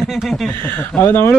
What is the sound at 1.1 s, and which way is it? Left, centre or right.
Speech, left.